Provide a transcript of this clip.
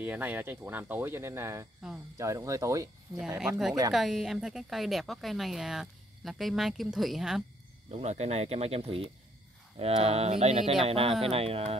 Này là tranh thủ làm tối cho nên là trời cũng hơi tối. Dạ, em thấy cái cây đẹp quá, cây này là cây mai kim thủy hả anh? Đúng rồi, cây này cây mai kim thủy. Đây là cây này là cây này là.